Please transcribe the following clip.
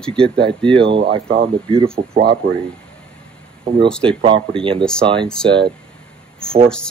To get that deal, I found a beautiful property, a real estate property, and the sign said, for